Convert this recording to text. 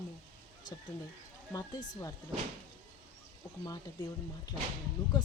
చెప్తుంది. మత్తయి సువార్తలో ఒక మాట దేవుడు మాట్లాడుతున్నాడు. లూకా.